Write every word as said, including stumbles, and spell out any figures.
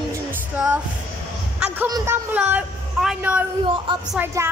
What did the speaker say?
And stuff. And comment down below, I know you're upside down.